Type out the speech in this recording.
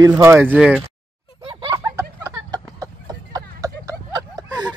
Feel হয় যে।